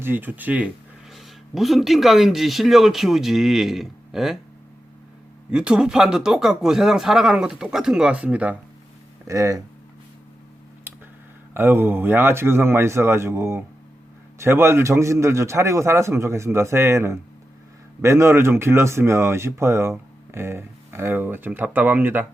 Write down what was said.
좋지. 무슨 띵깡인지 실력을 키우지. 예? 유튜브 판도 똑같고 세상 살아가는 것도 똑같은 것 같습니다. 예. 아이고, 양아치 근성만 있어가지고 제발들 정신들 좀 차리고 살았으면 좋겠습니다. 새해에는 매너를 좀 길렀으면 싶어요. 예. 아유, 좀 답답합니다.